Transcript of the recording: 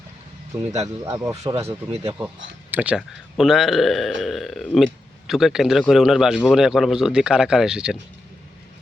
তুমি দাদু অবসর আছো, তুমি দেখো। আচ্ছা, ওনার মৃত্যুকে কেন্দ্র করে ওনার বাসভবনে এখন পর্যন্ত কারা কারা এসেছেন?